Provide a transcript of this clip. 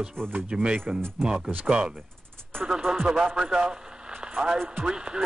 Was the Jamaican Marcus Garvey. Citizens of Africa, I greet you.